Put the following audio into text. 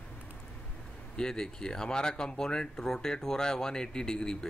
ये देखिए हमारा कंपोनेंट रोटेट हो रहा है 180 डिग्री पे।